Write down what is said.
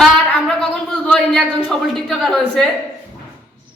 আর আমরা কখন বুঝবো ইনি একজন সফল টিকটকার হয়েছে?